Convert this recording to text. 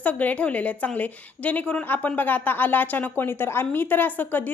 सगळे ठेवलेले आहेत चांगले, जेणेकरून आपण बघा आता आला अचानक कोणी तर आम्ही तर असं कधी.